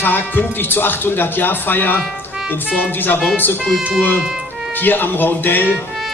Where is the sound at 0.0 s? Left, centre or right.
Left.